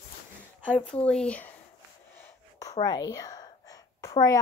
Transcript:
Hopefully, pray. Pray.